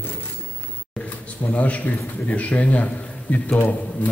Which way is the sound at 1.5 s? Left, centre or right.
Left.